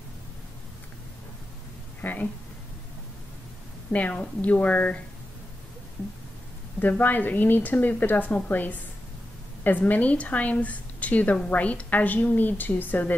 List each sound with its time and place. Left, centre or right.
2.0 s a sound: left
3.9 s a woman's voice: centre
6.8 s a woman's voice: left